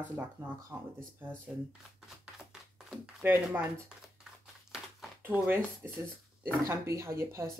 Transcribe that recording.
Are like, no, I can't with this person. Bearing in mind, Taurus, this can be how your person.